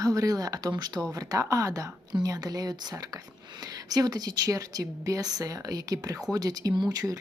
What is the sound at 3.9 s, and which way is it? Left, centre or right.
Speech, right.